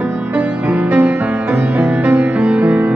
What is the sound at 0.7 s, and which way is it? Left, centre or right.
Music, right.